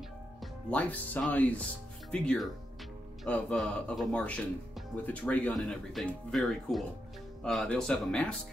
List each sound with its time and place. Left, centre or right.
0.4 s speech: centre